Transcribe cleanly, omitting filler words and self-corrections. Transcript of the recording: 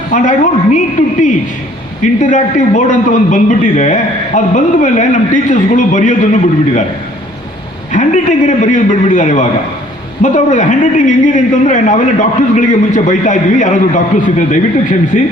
And I don't need to teach. Interactive board ಅಂತ ಒಂದು ಬಂದ್ಬಿಟ್ಟಿದೆ. ಅದು ಬಂದ ಮೇಲೆ ನಮ್ಮ ಟೀಚರ್ಸ್ಗಳು ಬರೆಯೋದನ್ನು ಬಿಟ್ಬಿಟ್ಟಿದ್ದಾರೆ. ಹ್ಯಾಂಡ್ ರೈಟಿಂಗೇ ಬರೆಯೋದು ಬಿಟ್ಬಿಟ್ಟಿದ್ದಾರೆ ಇವಾಗ. ಮತ್ತು ಅವರು ಹ್ಯಾಂಡ್ ರೈಟಿಂಗ್ ಹೆಂಗಿದೆ ಅಂತಂದರೆ, ನಾವೆಲ್ಲ ಡಾಕ್ಟರ್ಸ್ಗಳಿಗೆ ಮುಂಚೆ ಬೈತಾ ಇದ್ವಿ. ಯಾರಾದರೂ ಡಾಕ್ಟರ್ಸ್ ಇದ್ದರೆ ದಯವಿಟ್ಟು ಕ್ಷಮಿಸಿ.